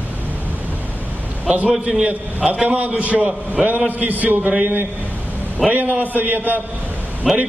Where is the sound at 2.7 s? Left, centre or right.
Right.